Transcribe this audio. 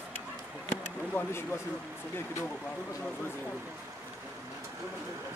Naomba waandishi basi msogee kidogo kwa zoezi lingine.